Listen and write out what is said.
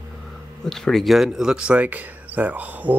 Looks pretty good. It looks like that whole